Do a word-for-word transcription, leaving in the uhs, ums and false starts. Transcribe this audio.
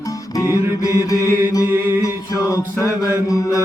Birbirini çok sevenler.